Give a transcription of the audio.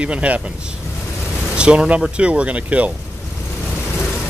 Even happens. Cylinder number 2 we're going to kill.